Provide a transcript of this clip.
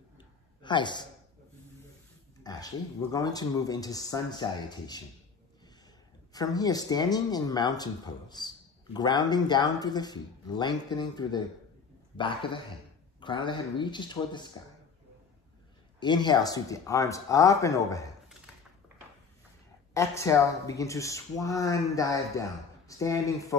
Hi, Ashley. We're going to move into sun salutation. From here, standing in mountain pose, grounding down through the feet, lengthening through the back of the head. Crown of the head reaches toward the sky. Inhale, sweep the arms up and overhead. Exhale, begin to swan dive down, standing forward.